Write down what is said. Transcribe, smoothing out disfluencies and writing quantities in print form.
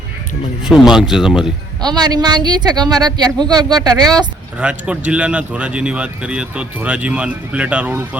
શું માંગ છે તમારી? અમારી માંગ એ છે કે અમારે અત્યારે ભૂગર્ભ ગટર વ્યવસ્થા. રાજકોટ જિલ્લાના ધોરાજીની વાત કરીએ તો ધોરાજીમાં ઉપલેટા રોડ ઉપર.